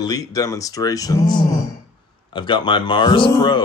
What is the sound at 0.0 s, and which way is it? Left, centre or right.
A man's voice, centre.